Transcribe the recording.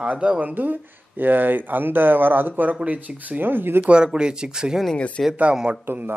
அதை வந்து அதுக்கு வரக்கூடிய சிக்ஸையும் இதுக்கு வரக்கூடிய சிக்ஸையும் நீங்கள் சேர்த்தா மட்டும்தான்.